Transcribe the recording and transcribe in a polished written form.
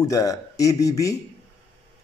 ABB.